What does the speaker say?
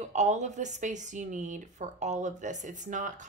All of the space you need for all of this. It's not